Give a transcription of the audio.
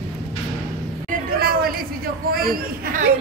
Dulu si Jokowi.